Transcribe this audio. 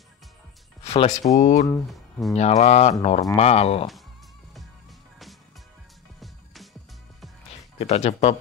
Flash pun nyala normal. Kita coba